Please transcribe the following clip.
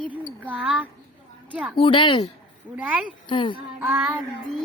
உடல். உடல். ஆர்தி.